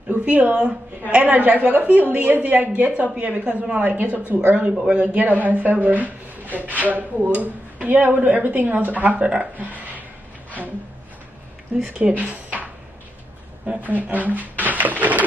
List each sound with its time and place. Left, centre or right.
0.2 s a woman's voice: right
4.6 s a woman's voice: right
11.7 s a woman's voice: right
12.2 s a sound: right
13.7 s a woman's voice: right
14.6 s a sound: right